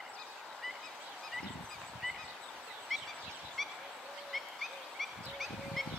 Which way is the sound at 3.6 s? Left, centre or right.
Centre.